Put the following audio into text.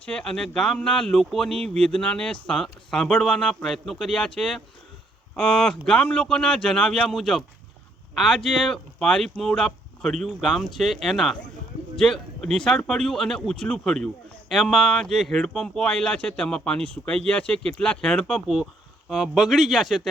છે અને ગામના લોકોની વેદનાને સાંભળવાના પ્રયત્નો કર્યા છે. ગામ લોકોના જણાવ્યા મુજબ આ જે પારીખ મહુડા ફળિયું ગામ છે એના જે નિશાળ ફળિયું અને ઉચલું ફળિયું, એમાં જે હેડપંપો આવેલા છે તેમાં પાણી સુકાઈ ગયા છે. કેટલાક હેન્ડપંપો બગડી ગયા છે.